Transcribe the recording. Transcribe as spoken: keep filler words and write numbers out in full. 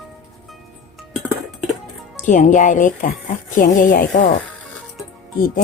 เขียงยายเล็กค่ะถ้าเขียงใหญ่ ๆ ก็ กรีดได้